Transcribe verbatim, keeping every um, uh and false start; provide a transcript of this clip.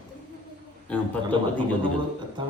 ആ, പത്തൊമ്പത് ഇരുപത് ഇരുപത്. എത്താൻ.